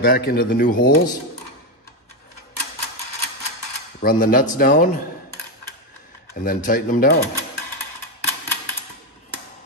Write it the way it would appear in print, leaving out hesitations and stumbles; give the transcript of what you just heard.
Back into the new holes, run the nuts down, and then tighten them down.